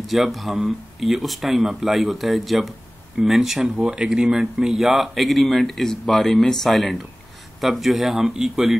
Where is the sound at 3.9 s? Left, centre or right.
Centre.